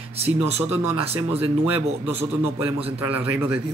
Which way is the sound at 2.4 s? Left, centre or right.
Centre.